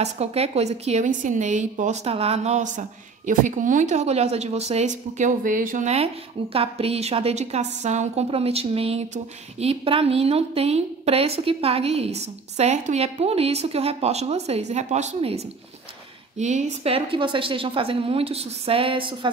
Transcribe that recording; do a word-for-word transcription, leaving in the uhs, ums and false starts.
Qualquer coisa que eu ensinei, posta lá, nossa, eu fico muito orgulhosa de vocês, porque eu vejo, né, o capricho, a dedicação, o comprometimento, e pra mim não tem preço que pague isso, certo? E é por isso que eu reposto vocês, e reposto mesmo. E espero que vocês estejam fazendo muito sucesso, fazendo